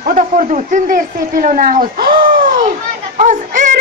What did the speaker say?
Odafordul Tündérszép Ilonához. Oh, az